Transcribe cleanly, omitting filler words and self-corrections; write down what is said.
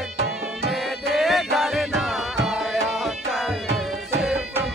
توں میݙے گھر نہ آیا کر، صرف۔